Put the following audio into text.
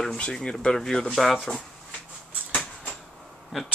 So you can get a better view of the bathroom. Got